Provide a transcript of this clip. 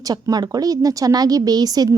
Check ಮಾಡ್ಕೊಳ್ಳಿ. ಇದನ್ನ ಚೆನ್ನಾಗಿ ಬೇಯಿಸಿದ.